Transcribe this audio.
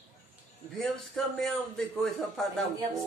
Vinha os caminhões de coisa para dar o